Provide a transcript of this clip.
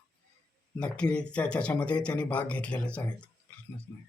नक्की त्याच्यामध्ये त्यांनी भाग घेतलेलाच आहे, प्रश्नच नाही.